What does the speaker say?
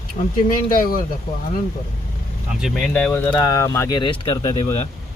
आमचे main driver दाखव, आनंद करो. आमचे मेन ड्रायव्हर जरा मागे रेस्ट करतात, हे बघा.